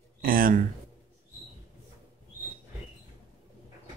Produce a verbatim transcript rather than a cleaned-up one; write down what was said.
N.